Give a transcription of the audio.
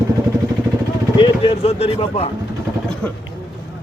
એ 1300 તરી બાપા.